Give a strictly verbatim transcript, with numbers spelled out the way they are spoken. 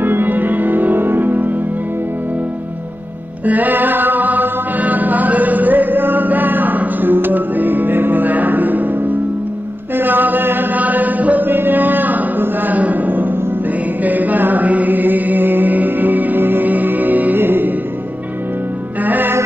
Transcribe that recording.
Now all my fathers, they've gone down to the leave me without you. And all their daughters put me down, 'cause I don't think about it. And